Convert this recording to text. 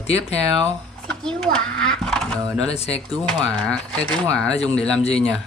Tiếp theo. Xe cứu hỏa. Rồi, đó là xe cứu hỏa. Xe cứu hỏa là dùng để làm gì nhỉ?